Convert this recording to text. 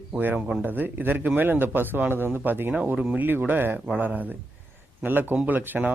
உயரம் கொண்டது. இதற்கு மேலே இந்த பசுவானது வந்து பார்த்திங்கன்னா ஒரு மில்லி கூட வளராது. நல்ல கொம்பு லட்சணம்.